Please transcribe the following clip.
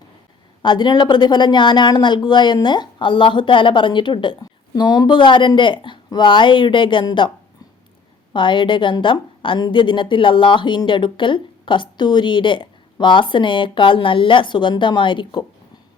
അതിനുള്ള പ്രതിഫലം ഞാനാണ് നൽകുക എന്ന് അള്ളാഹു തആല പറഞ്ഞിട്ടുണ്ട്. നോമ്പുകാരന്റെ വായയുടെ ഗന്ധം അന്ത്യദിനത്തിൽ അള്ളാഹുവിന്റെ അടുക്കൽ കസ്തൂരിയുടെ വാസനയേക്കാൾ നല്ല സുഗന്ധമായിരിക്കും.